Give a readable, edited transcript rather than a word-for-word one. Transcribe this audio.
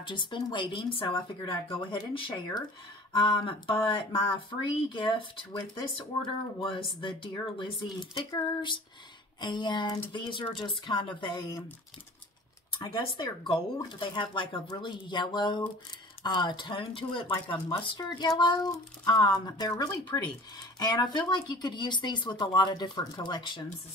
Just been waiting, so I figured I'd go ahead and share. But my free gift with this order was the Dear Lizzy Thickers. And these are just kind of a, I guess they're gold, but they have like a really yellow tone to it, like a mustard yellow. They're really pretty. And I feel like you could use these with a lot of different collections.